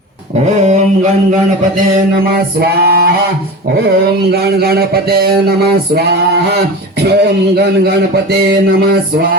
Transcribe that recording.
ओम गण गणपते नमः स्वाहा. ओम गण गणपते नमः स्वाहा. ओम गण गणपते नमः स्वाहा.